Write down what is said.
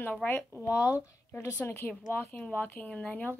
On the right wall, you're just going to keep walking, walking, and then you'll